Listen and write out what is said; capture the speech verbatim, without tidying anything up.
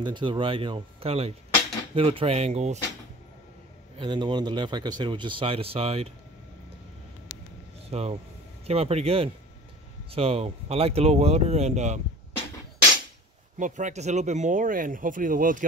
And then to the right, you know, kind of like little triangles. And then the one on the left, like I said, it was just side to side. So came out pretty good. So I like the little welder, and um, I'm gonna practice a little bit more, and hopefully the welds get